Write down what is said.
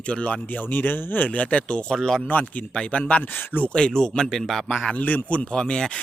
จนหลอนเดียวนี้เด้อ เหลือแต่โตคอนลอนนอนกินไปบั้นๆ ลูกเอ้ยลูก มันเป็นบาปมหันต์ลืมคุณพ่อแม่